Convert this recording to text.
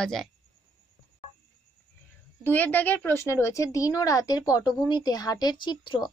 যায়। দুইয়ের দাগের প্রশ্নে রয়েছে, দিন ও রাতের পটভূমিতে হাটের চিত্র।